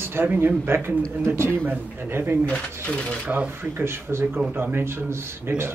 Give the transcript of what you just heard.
Having him back in the team and having that sort of a guy of freakish physical dimensions next